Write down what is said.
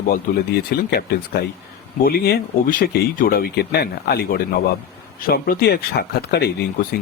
বল তুলে দিয়েছিলেন captain sky. বোলিংয়ে অভিষেকেই জোড়া উইকেট নেন আলিগড়ের নবাব। সম্প্রতি এক সাক্ষাৎকারে রিঙ্কু সিং।